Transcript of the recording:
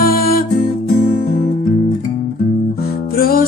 Μπρος.